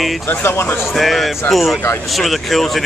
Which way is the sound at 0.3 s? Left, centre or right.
Left.